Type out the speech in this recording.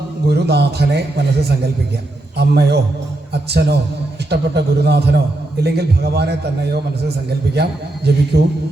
ഗുരുനാഥനെ മനസ്സിൽ സങ്കല്പിക്കുക. അമ്മയോ അച്ഛനോ ഇഷ്ടപ്പെട്ട ഗുരുനാഥനോ ഇല്ലെങ്കിൽ ഭഗവാനെ തന്നെയോ മനസ്സിൽ സങ്കല്പിക്കാം. ജപിക്കൂ.